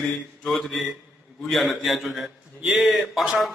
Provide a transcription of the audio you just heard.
जोजरी, गुया नदियां जो है ये पाषाण।